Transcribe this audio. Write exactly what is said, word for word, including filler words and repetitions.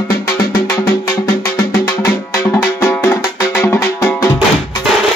(no speech)